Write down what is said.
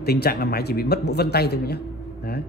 Tình trạng là máy chỉ bị mất mỗi vân tay thôi nhé. Đấy.